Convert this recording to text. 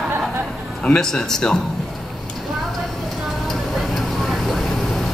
I'm missing it still.